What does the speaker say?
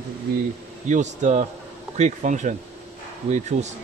We use the quick function. We choose.